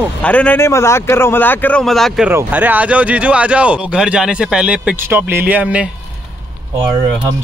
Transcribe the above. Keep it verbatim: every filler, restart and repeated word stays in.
अरे नहीं नहीं, मजाक कर रहा हूँ, मजाक कर रहा हूँ, मजाक कर रहा हूँ। अरे आ जाओ जीजू, आ जाओ। तो घर जाने से पहले पिट स्टॉप ले लिया हमने और हम।